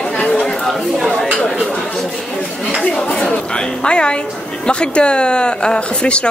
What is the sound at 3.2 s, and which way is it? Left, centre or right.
Speech, centre.